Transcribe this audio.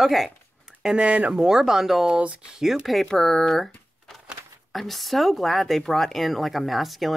Okay, and then more bundles, cute paper. I'm so glad they brought in like a masculine.